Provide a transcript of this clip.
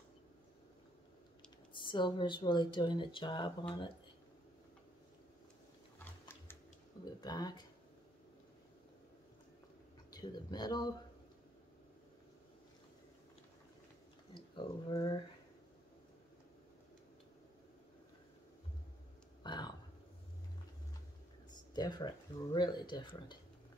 Silver's really doing the job on it. Move it back to the middle and over. Wow, that's different, really different.